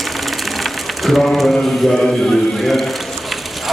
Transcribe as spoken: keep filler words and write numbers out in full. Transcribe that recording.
Kıran kırana mücadele ediyoruz yine.